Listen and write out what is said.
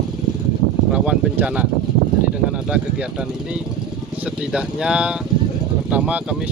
rawan bencana. Jadi dengan ada kegiatan ini, setidaknya pertama kami